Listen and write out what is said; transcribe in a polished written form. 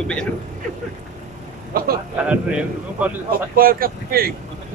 Purple ke pink?